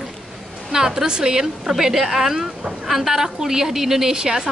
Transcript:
Nah, terus Lin, perbedaan antara kuliah di Indonesia sama